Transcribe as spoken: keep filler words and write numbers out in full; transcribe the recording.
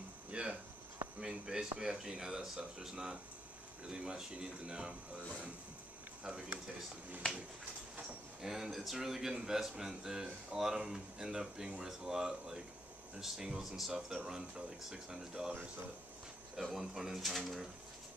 Yeah, I mean, basically after you know that stuff, there's not really much you need to know other than have a good taste of music. And it's a really good investment. The, a lot of them end up being worth a lot. Like, there's singles and stuff that run for like six hundred dollars that at one point in time were.